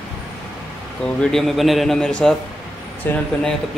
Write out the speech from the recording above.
तो वीडियो में बने रहना मेरे साथ। चैनल पर नए हो तो।